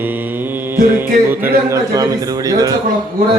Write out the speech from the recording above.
திரு K. Boothalingam சுவாமி திருவடிகள். இறச்சகுளம்.